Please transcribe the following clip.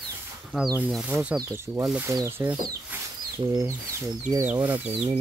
A Doña Rosa, pues igual lo puede hacer. El día de ahora, pues miren.